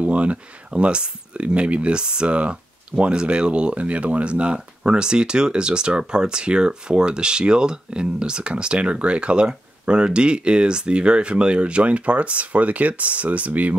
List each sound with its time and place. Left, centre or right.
0.0 s speech: right